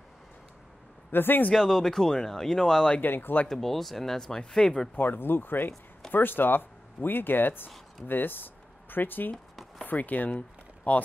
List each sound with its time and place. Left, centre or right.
1.1 s speech: left
1.5 s speech: centre
3.0 s speech: left
3.4 s speech: centre
4.9 s speech: left
9.8 s speech: left